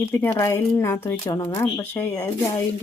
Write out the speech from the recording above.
പിന്നെ റയലിനകത്ത് വെച്ച് ഉണങ്ങാം. പക്ഷേ ഇത് അതിന്റെ.